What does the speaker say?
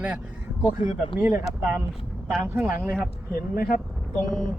เนี่ยก็คือแบบนี้เลยครับตามข้างหลังเลยครับ เห็นไหมครับ ตรง